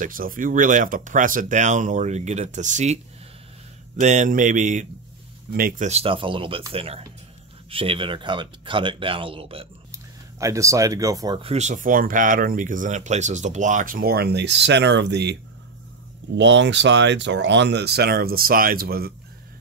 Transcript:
So if you really have to press it down in order to get it to seat, then maybe make this stuff a little bit thinner. Shave it or cut it down a little bit. I decided to go for a cruciform pattern because then it places the blocks more in the center of the long sides, or on the center of the sides with